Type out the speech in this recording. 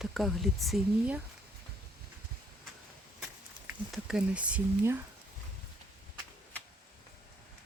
Така гліцинія. Таке насіння.